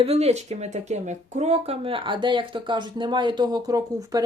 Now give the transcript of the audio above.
Невеличкими такими кроками, а де, як то кажуть, немає того кроку вперед.